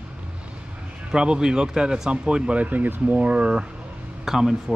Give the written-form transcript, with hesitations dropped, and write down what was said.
Probably looked at some point, but I think it's more common for